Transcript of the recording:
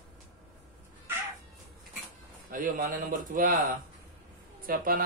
Ayo, mana nomor 2? Siapa?